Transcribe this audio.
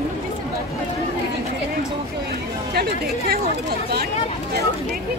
चलो देखे हो भगवान।